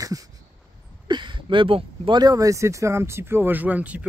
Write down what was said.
Mais bon, allez, on va essayer de faire un petit peu, on va jouer un petit peu.